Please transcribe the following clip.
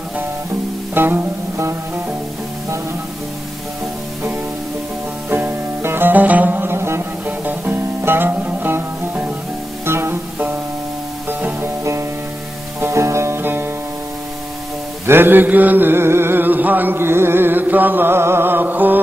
Deli gönül hangi dala.